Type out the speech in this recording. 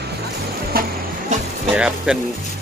นี่ครับเพื่อน